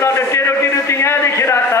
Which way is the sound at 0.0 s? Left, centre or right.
Left.